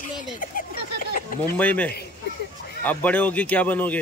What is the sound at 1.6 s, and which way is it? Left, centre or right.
Speech, centre.